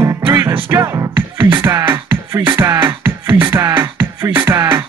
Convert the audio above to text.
3, let's go. Freestyle, freestyle, freestyle, freestyle.